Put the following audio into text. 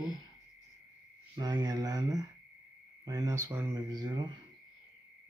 Nangelana minus 1 maybe 0.